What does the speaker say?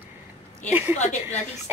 Yeah, it's got a bit bloody.